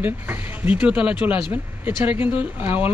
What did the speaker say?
দ্বিতীয় তলায় চলে আসবেন। এছাড়া কিন্তু।